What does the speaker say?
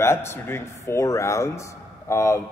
Reps, we're doing 4 rounds of